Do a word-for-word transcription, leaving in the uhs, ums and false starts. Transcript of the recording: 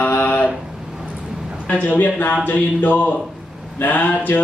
เจอเวียดนามเจออินโด นะเจอ